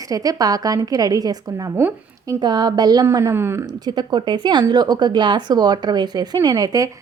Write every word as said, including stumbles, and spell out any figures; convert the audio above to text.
Next అయితే పాకానికి ready చేసుకున్నాము. ఇంకా బెల్లం మనం చితక్ కొట్టేసి అందులో ఒక గ్లాసు వాటర్ వేసేసి నేనైతే.